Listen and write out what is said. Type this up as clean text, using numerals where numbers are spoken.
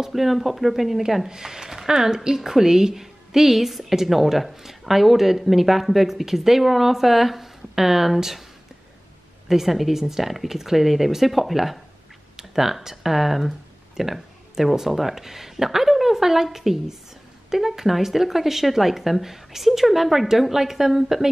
Possibly an unpopular opinion again. And equally, these I did not order. I ordered mini Battenbergs because they were on offer, and they sent me these instead because clearly they were so popular that, you know, they were all sold out. Now, I don't know if I like these. They look nice. They look like I should like them. I seem to remember I don't like them, but maybe.